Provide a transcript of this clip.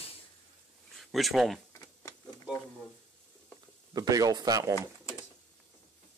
Which one? The bottom one. The big old fat one. Yes.